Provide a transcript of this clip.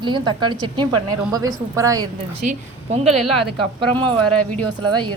இட்லியும் தக்காளி சட்னியும் பண்ணேன். ரொம்பவே சூப்பராக இருந்துச்சு. பொங்கல் எல்லாம் அதுக்கப்புறமா வர வீடியோஸில் தான்.